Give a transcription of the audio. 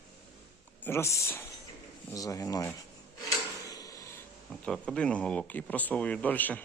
Раз, загинаю. Отак, один уголок і просовую далі.